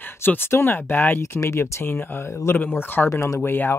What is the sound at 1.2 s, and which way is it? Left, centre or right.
Speech, left.